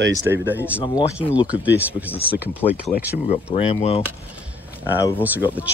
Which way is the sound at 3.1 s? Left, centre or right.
Left.